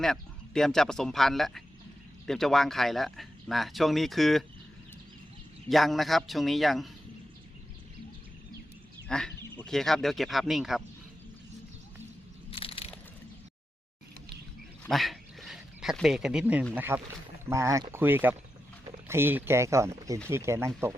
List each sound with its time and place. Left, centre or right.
0.0 s speech: centre
5.6 s speech: centre
9.0 s speech: centre
12.5 s crushing: left
14.8 s speech: centre